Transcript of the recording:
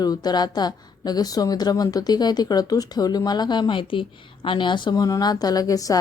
तर आता लगेच सौमित्र म्हणतो, ती काय तिकडं तूच ठेवली, मला काय माहिती. आणि असं म्हणून आता लगेच.